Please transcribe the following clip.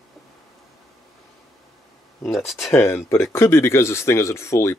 And that's 10, but it could be because this thing isn't fully